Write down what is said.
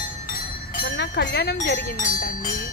మొన్న కళ్యాణం జరిగిందంట అండి.